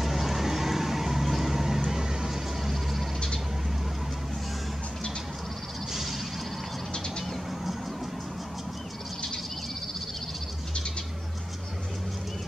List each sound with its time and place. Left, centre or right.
0.0 s vehicle: centre
1.9 s a sound: centre
2.6 s vehicle: centre